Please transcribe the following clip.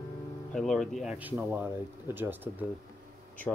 I lowered the action a lot. I adjusted the truss.